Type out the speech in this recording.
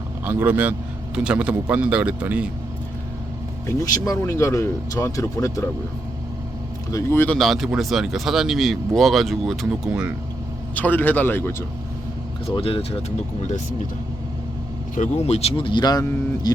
안 그러면 돈 잘못하면 못 받는다 그랬더니 160만 원인가를 저한테로 보냈더라고요. 그래서 이거 왜 돈 나한테 보냈어 하니까 사장님이 모아가지고 등록금을 처리를 해달라 이거죠. 그래서 어제 제가 등록금을 냈습니다. 결국은 뭐 이 친구도 일한